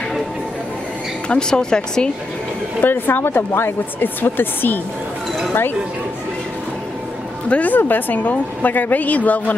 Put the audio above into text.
I'm so sexy. But it's not with the Y, it's with the C, right? This is the best angle. Like, I bet you love when